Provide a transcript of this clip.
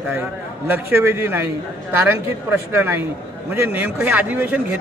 आहे, लक्षवेधी नाही, तारांकित प्रश्न नाही, म्हणजे नेमकं हे अधिवेशन घेत.